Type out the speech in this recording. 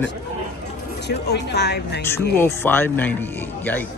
205.98. 205.98. Yikes.